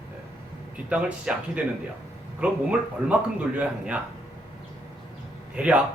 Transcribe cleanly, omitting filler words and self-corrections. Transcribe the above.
뒷땅을 치지 않게 되는데요. 그럼 몸을 얼마큼 돌려야 하느냐? 대략